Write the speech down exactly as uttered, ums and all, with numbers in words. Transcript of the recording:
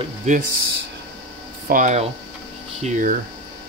This file here.